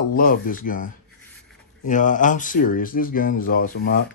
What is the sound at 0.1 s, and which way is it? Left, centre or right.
Speech, left.